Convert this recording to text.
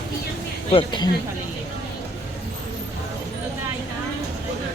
เปลือก